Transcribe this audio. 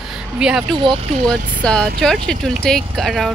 We have to walk towards church. It will take around